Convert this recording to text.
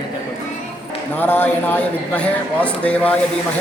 ನಾರಾಯಣಾಯ ವಿದ್ಮಹೆ ವಾಸುದೇವಾಯ ಧೀಮಹೆ.